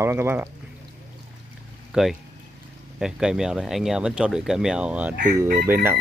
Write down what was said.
Lắm các bác ạ. Cầy. Đây, cầy mèo đây, anh em vẫn cho đuổi cầy mèo từ bên nặng.